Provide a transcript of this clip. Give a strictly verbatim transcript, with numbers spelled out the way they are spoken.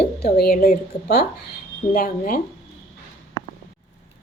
துவையலும் இருக்குப்பா. இந்தாங்க.